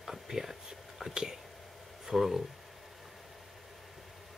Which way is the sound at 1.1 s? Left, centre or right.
Right.